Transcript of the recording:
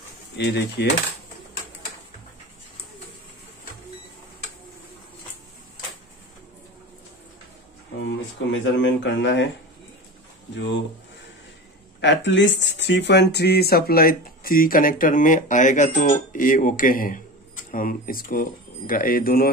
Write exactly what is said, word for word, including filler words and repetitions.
ये देखिए, हम इसको मेजरमेंट करना है, जो at least three point three supply three connector में आएगा तो ये ओके है। हम इसको ये दोनों।